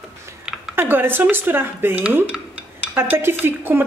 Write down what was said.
Agora é só misturar bem, até que fique com uma